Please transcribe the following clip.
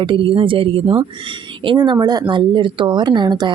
ആയിട്ടിരിക്കുന്നു വിചാരിക്കുന്നു. ഇന്ന് നമ്മൾ നല്ലൊരു തോരനാണ്.